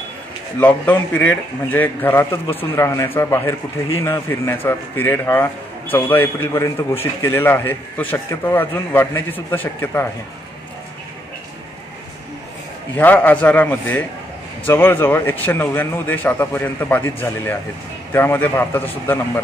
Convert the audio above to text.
Lockdown period म्हणजे घरातच बसून राहण्याचा, बाहेर कुठेही न फिरण्याचा पिरियड हा 14 एप्रिलपर्यंत घोषित केलेला आहे. तो शक्यतो अजून वाढण्याची सुद्धा शक्यता आहे. ह्या आजारामध्ये जवळजवळ 199 देश आतापर्यंत बाधित झालेले आहेत. त्यामध्ये भारताचा सुद्धा नंबर.